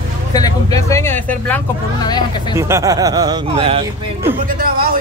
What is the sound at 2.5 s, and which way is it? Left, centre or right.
A man's voice, centre.